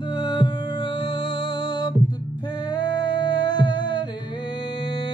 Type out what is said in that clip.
Up the.